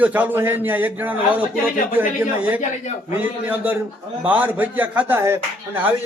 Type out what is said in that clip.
ચાલુ છે, ત્યાં એક જણાનો વારો પૂરો થઈ ગયો છે, જેમાં 1 મિનિટની અંદર 12 ભજીયા ખાધા છે અને આવી.